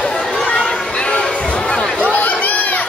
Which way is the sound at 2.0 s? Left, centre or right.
Left.